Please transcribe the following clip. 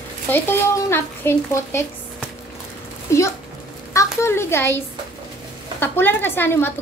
So, ito yung napkin Kotex. Actually guys, tapulan kasi ani.